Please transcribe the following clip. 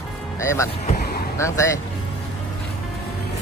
ไอ้บัตร นั่งใส่